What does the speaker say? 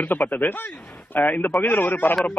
நிறுத்தப்பட்டது. இந்த பகுதியில் ஒரு பரபரப்பான.